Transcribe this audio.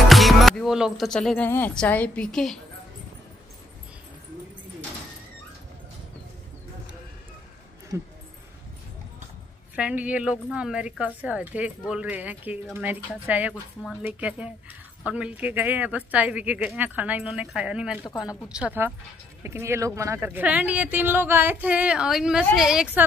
अभी वो लोग तो चले गए हैं चाय पी के। फ्रेंड ये लोग ना अमेरिका से आए थे, बोल रहे हैं कि अमेरिका से आए हैं, कुछ सामान लेके आए हैं और मिल के गए हैं, बस चाय पी के गए हैं। खाना इन्होंने खाया नहीं, मैंने तो खाना पूछा था लेकिन ये लोग मना कर गए। फ्रेंड ये तीन लोग आए थे और इनमें से एक सर।